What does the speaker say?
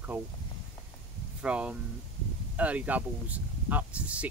From early doubles up to